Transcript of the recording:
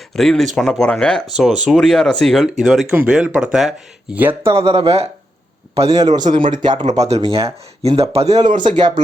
Rerelease பண்ண போகிறாங்க. So Surya ரசிகர்கள் இது வரைக்கும் வேல் படத்தை எத்தனை தடவை 17 வருஷத்துக்கு முன்னாடி தியேட்டரில் பார்த்துருப்பீங்க. இந்த 17 வருஷ கேப்பில்.